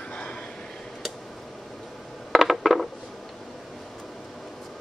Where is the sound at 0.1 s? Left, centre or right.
Left.